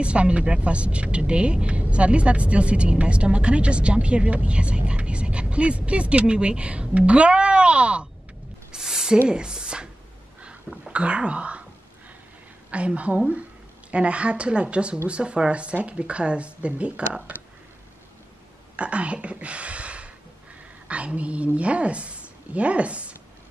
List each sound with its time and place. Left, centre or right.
0.0 s speech: right
8.7 s a sound: centre
9.3 s speech: centre
10.9 s speech: right
12.7 s speech: right
18.8 s a woman's voice: right